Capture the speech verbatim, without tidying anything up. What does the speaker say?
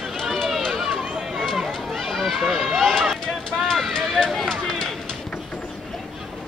No sé. Bien, Paz, bien, Michi.